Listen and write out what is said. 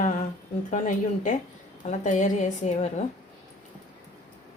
ఇంట్లో నెయ్యి ఉంటే అలా తయారు చేసేవారు.